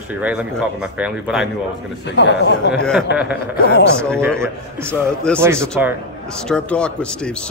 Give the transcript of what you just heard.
Right? Let me talk with my family, but I knew I was going to say yes. Yeah, absolutely. So this is Plays a part. Strip Talk with Steve.